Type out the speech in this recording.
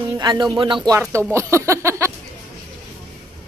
Ano mo, ng kwarto mo.